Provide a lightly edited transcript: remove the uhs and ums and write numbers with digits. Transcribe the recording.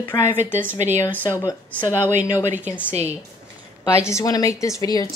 Private this video so that way nobody can see. But I just want to make this video.